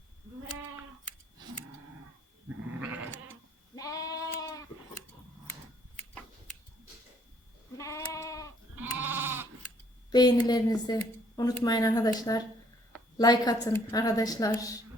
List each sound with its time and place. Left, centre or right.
3.8 s sheep: centre
7.8 s goat: centre
9.0 s goat: centre
10.1 s a woman's voice: centre